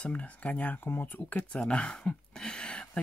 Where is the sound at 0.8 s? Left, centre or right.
Left.